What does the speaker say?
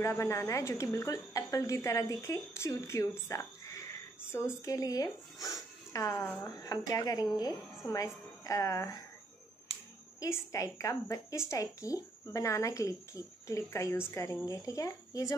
बनाना है जो कि बिल्कुल एप्पल की तरह दिखे, क्यूट क्यूट सा। सो उसके लिए हम क्या करेंगे, सो मैं इस टाइप की बनाना क्लिप का यूज़ करेंगे, ठीक है। ये जो